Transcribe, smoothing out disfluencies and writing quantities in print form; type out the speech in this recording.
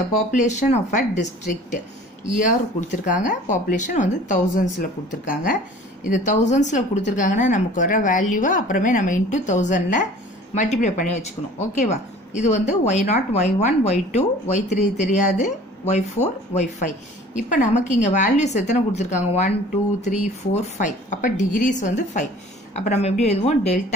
Population of a district year கொடுத்துருக்காங்க. Population வந்து தௌசண்ட்ஸில் கொடுத்துருக்காங்க. இந்த தௌசண்ட்ஸில் கொடுத்துருக்காங்கன்னா நமக்கு வர வேல்யூவை அப்புறமே நம்ம இன்டூ தௌசண்டில் மல்டிப்ளை பண்ணி வச்சுக்கணும். ஓகேவா? இது வந்து y0, y1, y2, y3 தெரியாது, y4, y5. இப்போ நமக்கு இங்கே வேல்யூஸ் எத்தனை கொடுத்துருக்காங்க? 1, 2, 3, 4, 5. அப்போ டிகிரிஸ் வந்து 5. அப்போ நம்ம எப்படி எழுதுவோம்? டெல்டா.